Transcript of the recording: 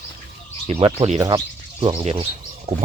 สิหมดพอดีนะครับช่วงเดือนกุม